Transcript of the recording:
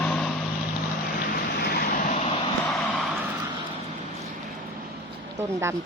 ต้นดำ